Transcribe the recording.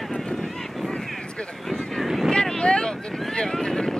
It's good. Get it, Blue. No, yeah, okay, then it was.